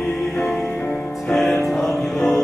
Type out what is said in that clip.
天堂有。